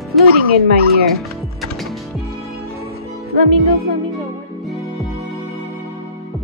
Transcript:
Fluting in my ear. Flamingo, flamingo.